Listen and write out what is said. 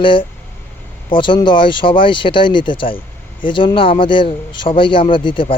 পছন্দ হয় সবাই সেটাই নিতে চায়, এজন্য আমাদের সবাইকে আমরা দিতে পারি।